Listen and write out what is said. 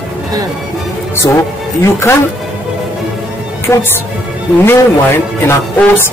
So you can put new wine in an old.